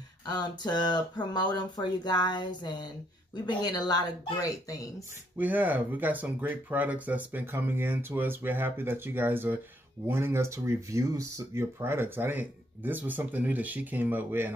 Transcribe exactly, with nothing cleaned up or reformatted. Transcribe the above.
um, to promote them for you guys, and we've been getting a lot of great things. We have. We got some great products that's been coming in to us. We're happy that you guys are wanting us to review your products. I didn't, this was something new that she came up with, and